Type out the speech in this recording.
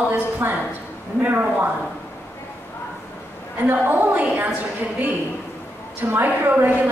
This plant marijuana? And the only answer can be to microregulate.